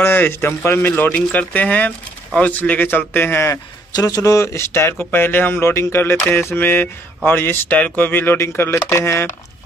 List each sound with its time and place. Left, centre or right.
0.0 s speech: left
1.5 s speech: left
4.0 s speech: left
5.7 s speech: left
6.5 s speech: left
8.4 s speech: left